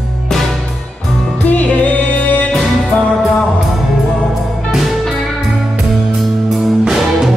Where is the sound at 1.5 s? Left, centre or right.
Left.